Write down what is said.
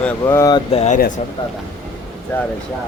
બધા હારે સડતા હતા ચારે ચાર.